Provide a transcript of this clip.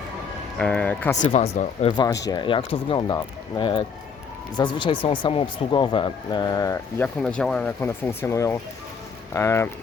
Kasy w Asdzie. Jak to wygląda? Zazwyczaj są samoobsługowe. Jak one działają, jak one funkcjonują?